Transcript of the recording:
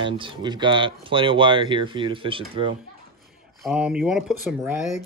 And we've got plenty of wire here for you to fish it through. You want to put some rag.